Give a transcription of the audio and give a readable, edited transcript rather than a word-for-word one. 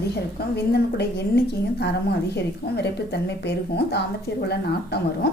அதிகரிக்கும். விந்தணுக்களுடைய எண்ணிக்கையும் தரமும் அதிகரிக்கும். விரைப்புத்தன்மை பெருகும். தாம்பத்திய உள்ள நாட்டம் வரும்.